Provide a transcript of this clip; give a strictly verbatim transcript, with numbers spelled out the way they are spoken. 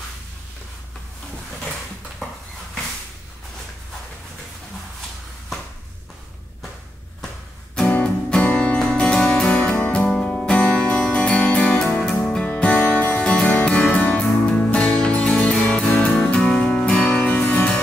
(no speech)